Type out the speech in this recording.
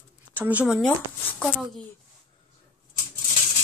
잠시만요. 숟가락이.